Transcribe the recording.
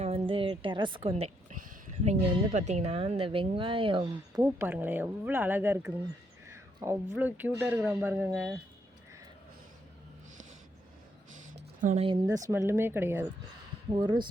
நான் வந்து டெரஸ்க்கு வந்தேன். இங்கே வந்து பார்த்திங்கன்னா இந்த வெங்காயம் பூ பாருங்களேன், எவ்வளோ அழகாக இருக்குதுங்க. அவ்வளோ க்யூட்டாக இருக்கிறான் பாருங்கங்க. ஆனால் எந்த ஸ்மெல்லுமே கிடையாது, ஒரு.